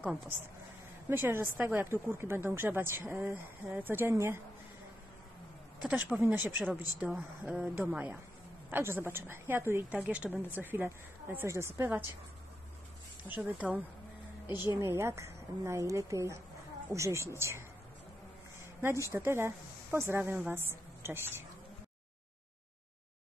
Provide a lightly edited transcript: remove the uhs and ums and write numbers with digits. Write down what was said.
Kompost. Myślę, że z tego, jak tu kurki będą grzebać codziennie, to też powinno się przerobić do maja. Także zobaczymy. Ja tu i tak jeszcze będę co chwilę coś dosypywać, żeby tą ziemię jak najlepiej użyźnić. Na dziś to tyle. Pozdrawiam Was. Cześć.